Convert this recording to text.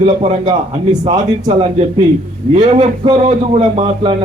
పరంగా అన్ని సాధించాలని చెప్పి ఏ ఒక్క రోజు కూడా మాట్లాడిన.